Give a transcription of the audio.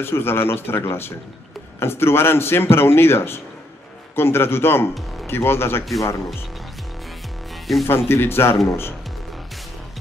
De la nostra classe. Ens trobaran sempre unides contra tothom qui vol desactivar-nos, infantilitzar-nos.